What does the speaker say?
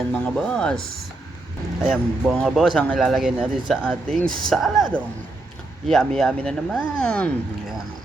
Mga boss. Ayan mga boss, ang ilalagay natin sa ating salad. Oh. Yummy yummy na naman. Ayan.